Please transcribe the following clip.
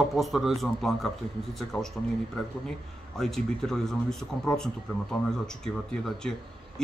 100% realizovan plan kapitalnih investicija, kao što nije ni prethodni, ali će biti realizovan u visokom procentu. Prema tome, za očekivati je da će